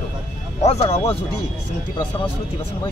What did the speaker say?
O jaga o jodi chwng Tiprasa no suru Tiprasa no.